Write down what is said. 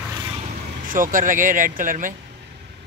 Shocker लगे red colour में।